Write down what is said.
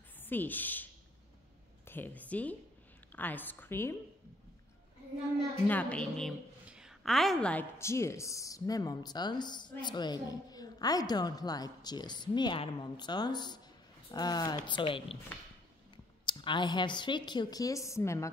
Fish, თევზი, ice cream, ნაყინი. I like juice. მე მომწონს წვენი. I don't like juice. მე არ მომწონს წვენი. I have three cookies. მე მაქვს.